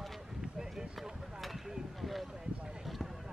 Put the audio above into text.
But it's not about being.